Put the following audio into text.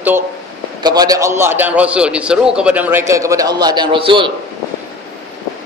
Untuk kepada Allah dan Rasul, diseru kepada mereka kepada Allah dan Rasul.